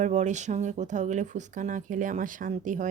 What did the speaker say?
বরের সঙ্গে কোথাও গেলে ফুচকা না খেলে আমার শান্তি হয়।